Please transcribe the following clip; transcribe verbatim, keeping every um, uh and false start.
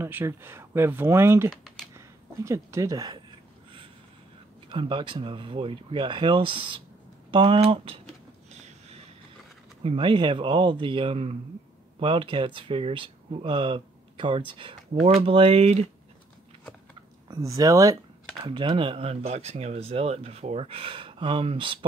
Not sure. We have Void. I think I did a unboxing of Void. We got Hellspout. We may have all the um, Wildcats figures, uh, cards. Warblade, Zealot. I've done an unboxing of a Zealot before. Um,